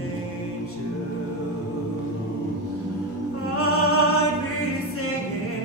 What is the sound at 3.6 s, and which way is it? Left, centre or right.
Opera, left.